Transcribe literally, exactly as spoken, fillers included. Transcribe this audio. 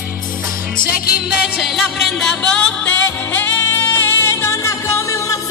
C'è chi invece la prende a botte, e donna come un